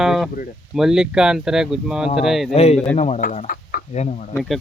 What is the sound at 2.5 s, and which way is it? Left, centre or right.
Speech, left.